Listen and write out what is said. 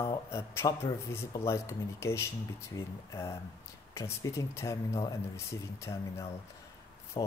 A proper visible light communication between transmitting terminal and the receiving terminal for